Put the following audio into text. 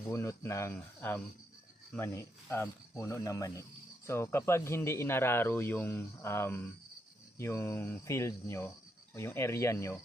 Bunot ng mani, puno ng mani. So kapag hindi inararo yung field nyo o yung area nyo,